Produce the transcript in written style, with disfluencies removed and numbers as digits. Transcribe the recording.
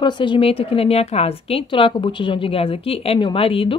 Procedimento aqui na minha casa. Quem troca o botijão de gás aqui é meu marido.